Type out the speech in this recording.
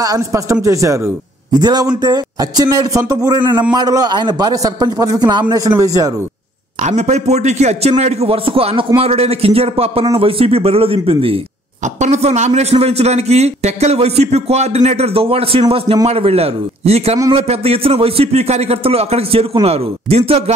అని స్పష్టం చేశారు. ఇదిలా ఉంటే అచ్చెన్నాయుడు సొంత ఊరైన నిమ్మాడలో ఆయన భార్య సర్పంచ్ పదవికి నామినేషన్ వేశారు. ఆమెపై పోటీకి అచ్చెన్నాయుడికి వరుసకు అన్నకుమారుడైన కింజరపు అప్పన్నను వైసీపీ బరిలో దింపింది. అప్పన్నతో నామినేషన్ వేయించడానికి టెక్కలి వైసీపీ కోఆర్డినేటర్ దువ్వాడ శ్రీనివాస్ నిమ్మాడ వెళ్లారు. ఈ క్రమంలో పెద్ద ఎత్తున వైసీపీ కార్యకర్తలు అక్కడికి చేరుకున్నారు. దీంతో